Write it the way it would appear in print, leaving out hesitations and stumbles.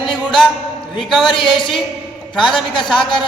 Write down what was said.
కూడా రికవరీ చేసి ప్రాథమిక సహకార.